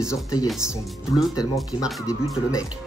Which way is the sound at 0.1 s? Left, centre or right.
Centre.